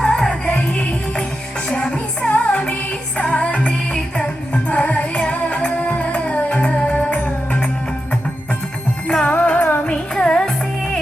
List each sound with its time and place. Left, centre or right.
0.0 s music: centre
1.7 s music: centre
9.0 s music: centre
9.4 s music: left